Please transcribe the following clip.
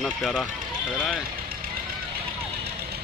कितना प्यारा लग रहा है।